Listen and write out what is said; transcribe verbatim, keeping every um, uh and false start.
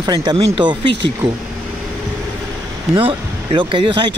Enfrentamiento físico, ¿no? Lo que Dios ha hecho.